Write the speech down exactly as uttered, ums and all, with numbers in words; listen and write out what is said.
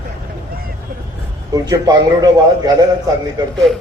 तुमची पांघरुणं वाळत घालायला चांगली करतोय.